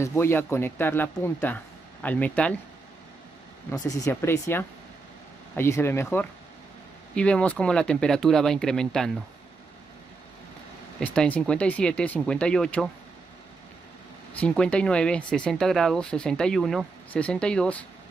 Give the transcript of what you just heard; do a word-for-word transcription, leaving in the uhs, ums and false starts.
Voy a conectar la punta al metal. No sé si se aprecia. Allí se ve mejor. Y vemos cómo la temperatura va incrementando. Está en cincuenta y siete, cincuenta y ocho, cincuenta y nueve, sesenta grados, sesenta y uno, sesenta y dos.